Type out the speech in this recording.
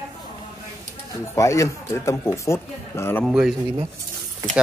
Từ khóa yên tới tâm cổ phốt là 50 cm.